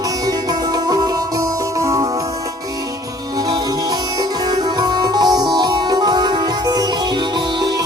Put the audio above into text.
(no speech)